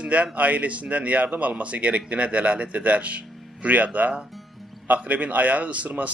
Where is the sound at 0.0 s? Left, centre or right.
Right.